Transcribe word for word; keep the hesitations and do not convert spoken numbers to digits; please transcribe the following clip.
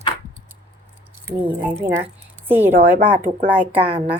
นี่นะพี่นะ สี่ร้อย บาททุกรายการนะ